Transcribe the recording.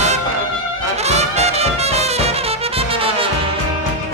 (no speech)